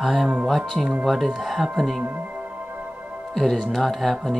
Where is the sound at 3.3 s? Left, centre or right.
Centre.